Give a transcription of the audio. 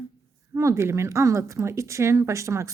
Modelimin anlatımı için başlamak.